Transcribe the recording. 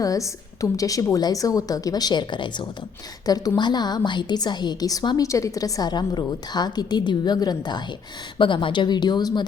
तुमच्याशी बोलायचं होतं किंवा शेअर करायचं होतं. तर तुम्हाला माहितीच आहे की स्वामी चरित्र सारामृत हा किती दिव्य ग्रंथ आहे. बघा, माझ्या व्हिडिओजमध्ये.